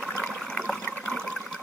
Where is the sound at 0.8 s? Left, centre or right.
Left.